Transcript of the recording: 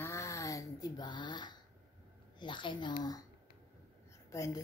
Yan, diba? Laki, no? Meron pa yun.